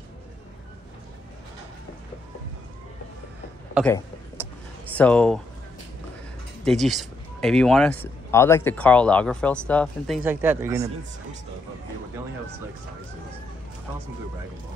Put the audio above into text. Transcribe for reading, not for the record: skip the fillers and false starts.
Okay, so did you, if you want to, I like the Karl Lagerfeld stuff and things like that. They're gonna. I've seen some stuff up here, but they only have select sizes. I found some good rag and bone.